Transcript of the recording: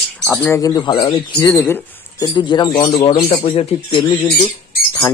আপনারা কিন্তু ভালোভাবে ঘিরে দেবেন। কিন্তু যেরকম গরমটা পড়ছে ঠিক তেমনি কিন্তু ঠান্ডা।